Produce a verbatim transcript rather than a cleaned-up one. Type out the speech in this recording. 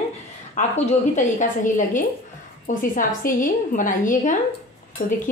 आपको जो भी तरीका सही लगे उस हिसाब से ये बनाइएगा। तो देखिए।